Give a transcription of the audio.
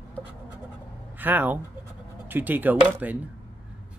How to take a weapon.